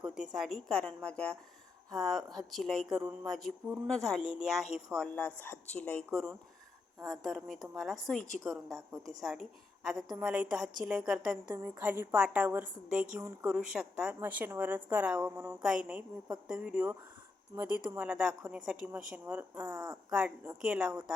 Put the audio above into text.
होते साडी, कारण माझ्या हा हातशिलाई करून माझी पूर्ण झालेली आहे फॉलला हातशिलाई करून. तर मी तुम्हाला सुईची करून दाखवते साडी. आता तुम्हाला इथं हातशिलाई करताना तुम्ही खाली पाटावर सुद्धा घेऊन करू शकता, मशीनवरच करावं म्हणून काही नाही. मी फक्त व्हिडिओमध्ये तुम्हाला दाखवण्यासाठी मशीनवर केला होता.